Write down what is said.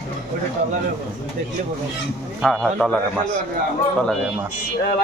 হ্যাঁ হ্যাঁ, ট্রলারের মাছ, ট্রলারের মাছ।